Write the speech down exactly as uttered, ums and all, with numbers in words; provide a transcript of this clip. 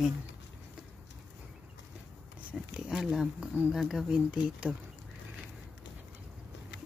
So, hindi alam kung ang gagawin dito.